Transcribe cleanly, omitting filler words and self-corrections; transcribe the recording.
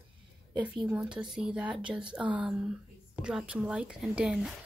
If you want to see that, just drop some likes and then